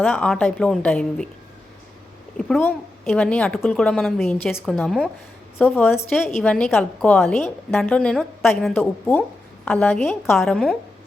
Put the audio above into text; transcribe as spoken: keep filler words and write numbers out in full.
ఆ టైప్లో ఉంటాయి ఇవి. ఇప్పుడు ఇవన్నీ అటుకులు కూడా మనం వేయించేసుకుందాము. సో ఫస్ట్ ఇవన్నీ కలుపుకోవాలి. దాంట్లో నేను తగినంత ఉప్పు, అలాగే కారము.